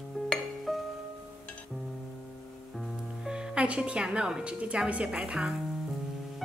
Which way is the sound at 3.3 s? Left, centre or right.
Centre.